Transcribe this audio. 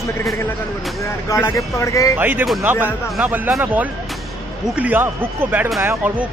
मैं क्रिकेट खेलना चालू कर दिया यार, गाड़ा के पकड़ के। भाई देखो ना बल्ला ना बॉल, बुक लिया, बुक को बैट बनाया और वो।